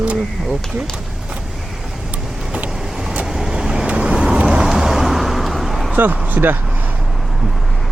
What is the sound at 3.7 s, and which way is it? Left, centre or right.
Vehicle, right.